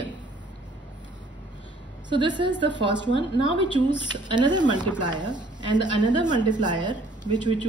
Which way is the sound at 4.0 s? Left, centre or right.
Centre.